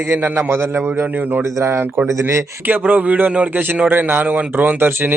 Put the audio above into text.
ನನ್ನ ಮೊದಲನೇ ವಿಡಿಯೋ ನೀವು ನೋಡಿದ್ರ ಅನ್ಕೊಂಡಿದ್ದೀನಿ. Okay bro, video ನೋಡ್ಕೇಸಿ ನೋಡ್ರಿ, ನಾನು ಒಂದು ಡ್ರೋನ್ ತರ್ಸಿನಿ.